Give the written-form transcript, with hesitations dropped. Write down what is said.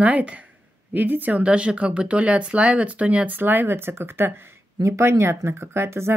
Знает. Видите, он даже как бы то ли отслаивается, то не отслаивается. Как-то непонятно, какая-то.